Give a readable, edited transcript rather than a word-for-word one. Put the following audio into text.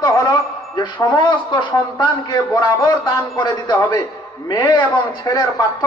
হলো যে সমস্ত সন্তানকে বরাবর দান করে দিতে হবে, মেয়ে এবং ছেলের পার্থক্য।